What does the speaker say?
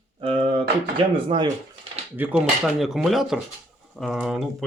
Тут я не знаю, в якому стані акумулятор. Ну, по